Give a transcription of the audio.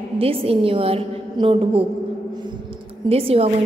This in your notebook. This you are going.